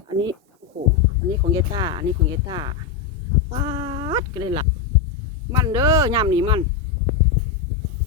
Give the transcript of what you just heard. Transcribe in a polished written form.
อันนี้โอ้โหอันนี้ของยายต้า อันนี้ของยายต้า ปาดก็เลยล่ะ มันเด้อยามนี้มัน